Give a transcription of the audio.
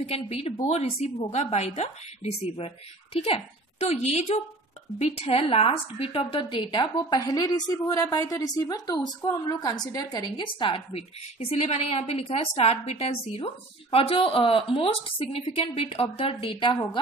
Bit वो receive होगा by the receiver, ठीक है। तो ये जो बिट है last bit of the data वो पहले रिसीव हो रहा है by the receiver, तो उसको हम लोग कंसिडर करेंगे स्टार्ट बिट। इसीलिए मैंने यहाँ पे लिखा है start bit as 0। और जो most significant bit of the data होगा।